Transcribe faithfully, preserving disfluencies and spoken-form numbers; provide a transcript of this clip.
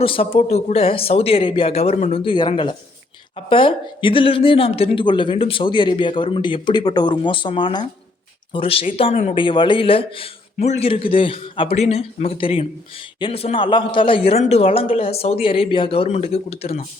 Support கூட Saudi Arabia government வந்து இறங்கலை. அப்போ இதிலிருந்தே நாம் தெரிந்து கொள்ள வேண்டும், Saudi Arabia government எப்படிப்பட்ட ஒரு மோசமான ஒரு ஷைத்தானினுடைய வலையில் மூழ்கி இருக்குது அப்படின்னு நமக்கு தெரியும். என்ன சொன்னால், அல்லாஹு தாலா இரண்டு வளங்களை சவுதி அரேபியா கவர்மெண்ட்டுக்கு கொடுத்துருந்தான்.